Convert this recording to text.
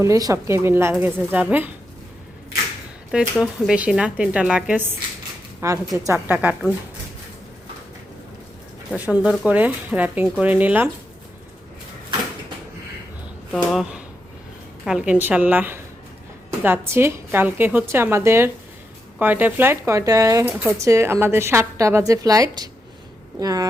সব কেবিন লাগেজে যাবে। তো এই তো বেশি না, 3টা লাগেজ আর হচ্ছে 4টা কার্টুন। তো সুন্দর করে র্যাপিং করে নিলাম। তো কালকে ইনশাল্লাহ যাচ্ছি। কালকে হচ্ছে আমাদের কয়টায় ফ্লাইট? কয়টায় হচ্ছে আমাদের 7টা বাজে ফ্লাইট।